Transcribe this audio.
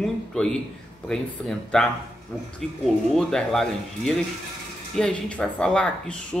Muito aí para enfrentar o tricolor das Laranjeiras. E a gente vai falar aqui sobre.